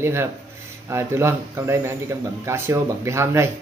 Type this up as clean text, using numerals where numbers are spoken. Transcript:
Liên hợp tự luận. Còn đây mấy em chỉ cần bấm Casio, bấm cái hàm này.